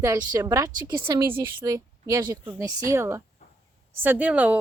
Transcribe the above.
Далі братчики самі зійшли, я ж їх тут не сіяла. Садила.